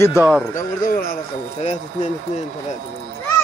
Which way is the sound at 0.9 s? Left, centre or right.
Left.